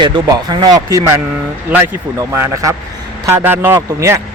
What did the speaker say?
ดูเบาะข้างนอกที่มันไล่ขี้ฝุ่นออกมานะครับ ถ้าด้านนอกตรงเนี้ย